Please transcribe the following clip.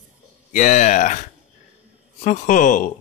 Yeah. Oh.